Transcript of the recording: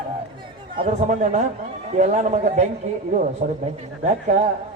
ಅದ್ರ ಸಂಬಂಧ ಅಣ್ಣ ಇವೆಲ್ಲ ನಮಗೆ ಬೆಂಕಿ, ಇದು ಸಾರಿ, ಬೆಂಕಿ ಬೆಕ್ಕ.